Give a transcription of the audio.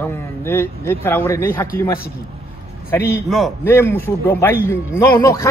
Donc ne Tarawele, ne hakili ma sigi. C'est à dire Non. Ne ye muso dɔnba ye. Non, non.